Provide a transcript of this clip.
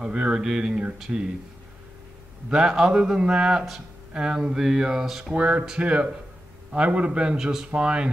of irrigating your teeth. That, other than that and the square tip, I would have been just fine.